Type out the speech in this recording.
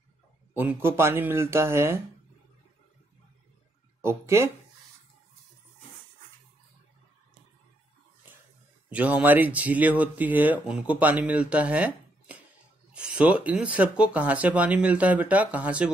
उनको पानी मिलता है। ओके, जो हमारी झीलें होती है उनको पानी मिलता है। सो इन सबको कहाँ से पानी मिलता है बेटा, कहाँ से?